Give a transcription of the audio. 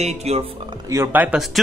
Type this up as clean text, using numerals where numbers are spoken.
Your bypass.